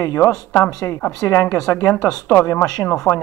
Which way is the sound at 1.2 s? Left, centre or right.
Left.